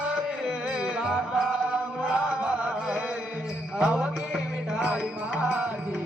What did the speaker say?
कांदा मुळा भाते, अवघी मिठाई माझी.